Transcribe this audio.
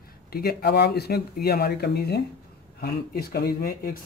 ठीक है। अब आप इसमें, ये हमारी कमीज़ है, हम इस कमीज़ में एक